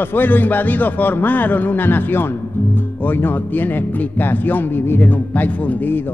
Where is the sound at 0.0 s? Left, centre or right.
Left.